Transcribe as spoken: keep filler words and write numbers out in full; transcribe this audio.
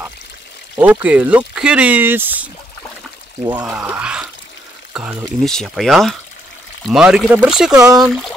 Oke, look at this. Wah, kalau ini siapa ya? Mari kita bersihkan.